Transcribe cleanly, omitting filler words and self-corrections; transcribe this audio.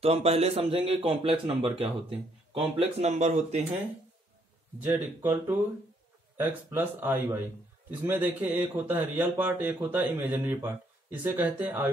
तो हम पहले समझेंगे कॉम्प्लेक्स नंबर क्या होते हैं। कॉम्प्लेक्स नंबर होते हैं z equal to x plus i y। इसमें देखिए एक होता है रियल पार्ट, एक होता है इमेजिनरी पार्ट। इसे कहते हैं।